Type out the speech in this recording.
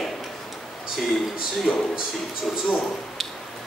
请师友请就坐。